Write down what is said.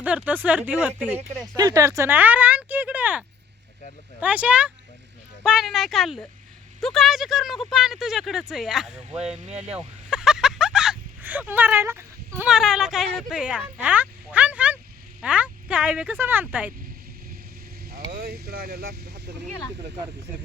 धरत सर्दी होती. फिल्टरचं नाही. अरे आणखी इकडं ताशा, पाणी नाही काढलं. तू काळजी करू नको, पाणी तुझ्याकडेच आहे या. अगं होय मेल्याव. मरायला मरायला काय होतं या? हा, हान हान. हा, काय बे कसं म्हणतायत? अहो, इकडं आल्या लागतं हाताला, म्हणून तिकडं काढते.